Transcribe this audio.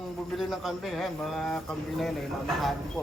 Bumili ng kambing, ayan, mga kambing na yan ay mamahalin po.